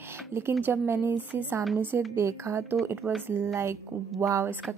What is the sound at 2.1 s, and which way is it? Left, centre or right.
Speech, right.